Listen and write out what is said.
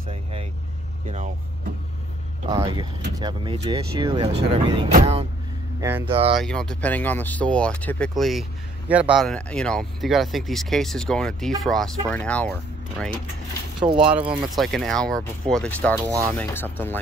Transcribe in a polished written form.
Say, hey, you know, you have a major issue, we have to shut everything down. And, you know, depending on the store, typically you got about an, you know, you got to think these cases go into defrost for an hour, right? So a lot of them, it's like an hour before they start alarming, something like